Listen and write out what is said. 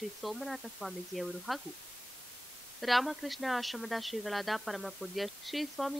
ಶ್ರೀ ಸೋಮನಾಥ ಸ್ವಾಮೀಜಿಯವರು ಹಾಗೂ ರಾಮಕೃಷ್ಣ ಆಶ್ರಮದ ಶ್ರೀಗಳಾದ ಪರಮಪೂಜ್ಯ ಶ್ರೀ ಸ್ವಾಮಿ.